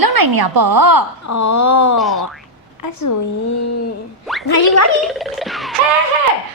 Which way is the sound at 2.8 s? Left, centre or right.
Left.